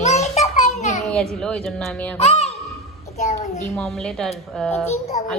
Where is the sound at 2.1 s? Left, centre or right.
Left.